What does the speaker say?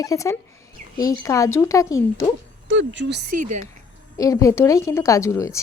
দেখেছেন, এই কাজুটা কিন্তু তো জুসি দেখ, এর ভেতরেই কিন্তু কাজু রয়েছে।